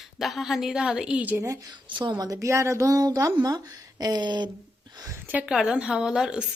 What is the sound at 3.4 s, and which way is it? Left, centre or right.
Speech, right.